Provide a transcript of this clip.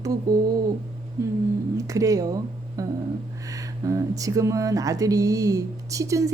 예쁘고 그래요. 지금은 아들이 취준생.